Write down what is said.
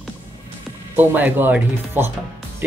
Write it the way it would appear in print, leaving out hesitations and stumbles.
Oh my god, he fought.